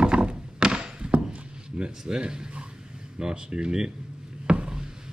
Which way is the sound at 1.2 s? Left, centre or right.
Right.